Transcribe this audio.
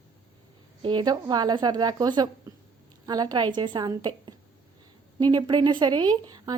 ఏదో వాళ్ళ సరదా కోసం అలా ట్రై చేసా అంతే. నేను ఎప్పుడైనా సరే.